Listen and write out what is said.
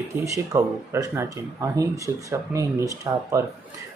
શીખવવું? અહીં શિક્ષકની નિષ્ઠા પર.